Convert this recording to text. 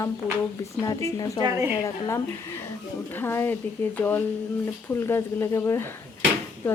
পুরো বিছনা টিছনা সব উঠায় রাখলাম। উঠায় এদিকে জল মানে ফুল গাছগুলোকে আবার।